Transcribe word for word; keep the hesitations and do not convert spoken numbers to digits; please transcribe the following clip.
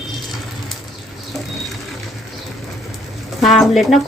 हा आमलेट ना.